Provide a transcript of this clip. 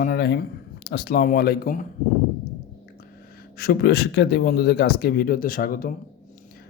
রাহিম। আসসালামু আলাইকুম। সুপ্রিয় শিক্ষার্থী বন্ধুদেরকে আজকে ভিডিওতে স্বাগতম।